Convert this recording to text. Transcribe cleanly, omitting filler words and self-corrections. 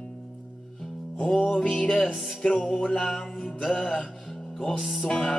Och vid de skrålande gossorna.